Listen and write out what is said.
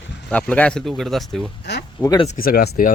आपलं काय असेल ते उघडच असते हो. उघडच की सगळं असते.